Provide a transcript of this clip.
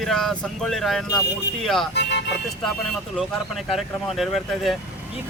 ಸಂಗೊಳ್ಳಿ ರಾಯಣ್ಣನ ಮೂರ್ತಿಯ ಪ್ರತಿಷ್ಠಾಪನೆ ಮತ್ತು ಲೋಕಾರ್ಪಣೆ ಕಾರ್ಯಕ್ರಮ ನೆರವೇರ್ತಾ ಇದೆ. ಈ.